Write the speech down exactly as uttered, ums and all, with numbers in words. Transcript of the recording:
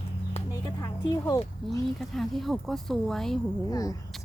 อันนี้กระถางที่หก นี่กระถางที่หกก็สวยโห